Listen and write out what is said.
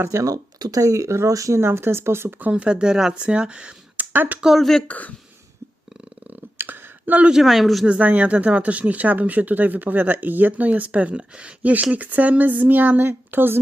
No tutaj rośnie nam w ten sposób Konfederacja, aczkolwiek no ludzie mają różne zdania na ten temat, też nie chciałabym się tutaj wypowiadać. Jedno jest pewne, jeśli chcemy zmiany, to